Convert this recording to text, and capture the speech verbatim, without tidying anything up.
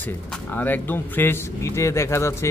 আর একদম ফ্রেশ গিটে দেখা যাচ্ছে।